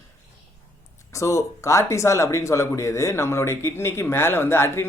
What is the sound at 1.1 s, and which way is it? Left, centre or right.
Speech, left.